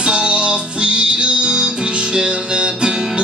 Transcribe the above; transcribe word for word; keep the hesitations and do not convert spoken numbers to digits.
For our freedom we shall not be.